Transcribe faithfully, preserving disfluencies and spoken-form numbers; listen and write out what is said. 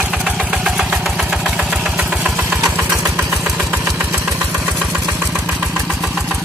(no speech)